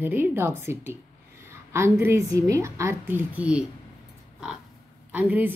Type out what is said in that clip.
Dog city. अंग्रेजी में अर्थ लिखिए। अंग्रेजी।